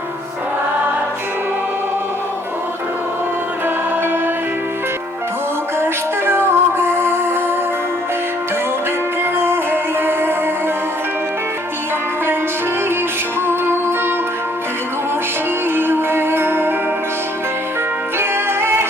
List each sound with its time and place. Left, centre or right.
5.8 s music: right
9.4 s music: right
13.5 s music: right
15.7 s music: right
18.2 s music: right